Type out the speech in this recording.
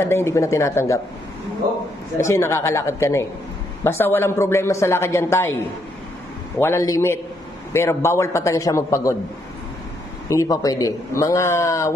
Na hindi ko na tinatanggap. Kasi nakakalakad ka na eh. Basta walang problema sa lakad yan, tay. Walang limit. Pero bawal pa talaga siya magpagod. Hindi pa pwede. Mga